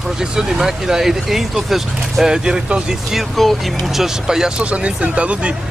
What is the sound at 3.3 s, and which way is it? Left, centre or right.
Speech, centre.